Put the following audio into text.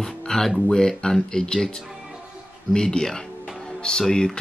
Hardware and eject media. So you